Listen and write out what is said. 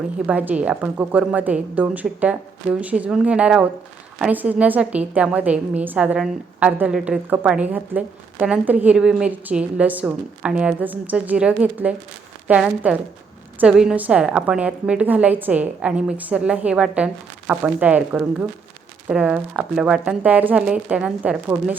ही भाजी आपण कुकरमध्ये 2 शिट्ट्या देऊन शिजवून घेणार आहोत आणि शिजण्यासाठी त्यामध्ये मी साधारण अर्धा लिटर इतकं पाणी घातले. त्यानंतर हिरवी मिरची, लसूण आणि अर्धा चमचा जिरं घेतले. त्यानंतर चवीनुसार आपण यात मीठ घालायचे आणि मिक्सरला हे वाटण आपण तयार करून घेऊ. तर आपलं वाटण तयार झाले. त्यानंतर फोडणी.